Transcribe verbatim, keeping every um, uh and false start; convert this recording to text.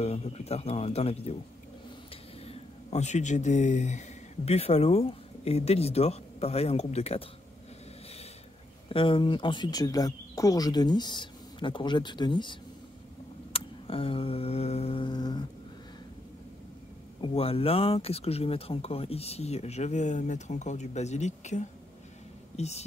Un peu plus tard dans, dans la vidéo. Ensuite j'ai des Buffalo et des Délice d'Or, pareil, un groupe de quatre. Euh, ensuite j'ai de la courge de Nice, la courgette de Nice. Euh, voilà, qu'est-ce que je vais mettre encore ici? Je vais mettre encore du basilic. Ici,